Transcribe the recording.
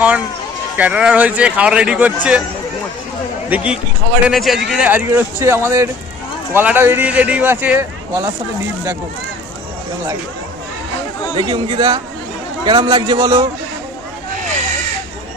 এখন ক্যাটারার হয়েছে, খাবার রেডি করছে। দেখি কি খাবার এনেছে আজকে। আজকে হচ্ছে আমাদের কলাটা বেরিয়েছে, ডিম আছে, কলার সাথে ডিম, দেখো কেমন লাগে। দেখি অঙ্কিতা কেরম লাগছে বলো।